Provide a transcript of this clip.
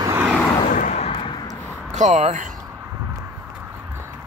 Car.